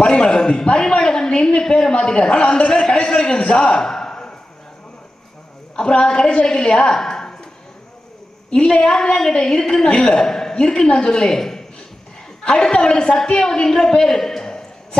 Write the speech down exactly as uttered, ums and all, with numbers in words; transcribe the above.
பரிமளகந்தி. பரிமளகந்தின்னு பேரை மாத்திட்டாரு. ஆனா அந்த பேர் கடைசி வரைக்கும் இருந்துச்சா? அப்புறம் அது கடைசி வரைக்கும் இல்லையா? இல்லையான்னு தான் கேட்டேன். இருக்குன்னு இல்ல. இருக்குன்னு நான் சொல்லலையே. அடுத்து அவளுக்கு சத்தியவதின்ற பேரு.